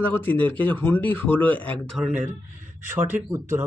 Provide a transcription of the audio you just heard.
দেখো 3 দাগের কি আছে, হুন্ডি হলো এক ধরনের, সঠিক উত্তর।